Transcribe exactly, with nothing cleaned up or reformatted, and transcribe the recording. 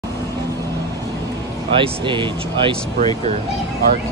Ice Age Icebreaker.